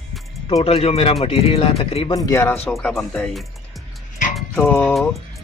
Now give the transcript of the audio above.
Total जो मेरा material है तकरीबन 1100 का बनता है ये। तो।